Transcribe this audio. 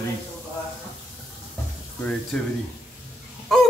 Creativity.